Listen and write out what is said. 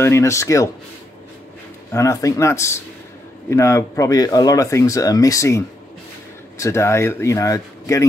Learning a skill. And I think that's, you know, probably a lot of things that are missing today, you know, getting